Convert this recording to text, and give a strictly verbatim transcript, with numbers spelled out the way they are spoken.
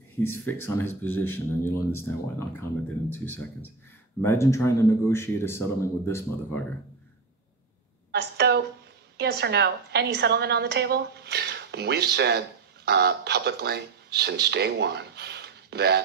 He's fixed on his position, and you'll understand why, and I'll comment it in two seconds. Imagine trying to negotiate a settlement with this motherfucker. Though, yes or no, any settlement on the table? We've said uh, publicly since day one that.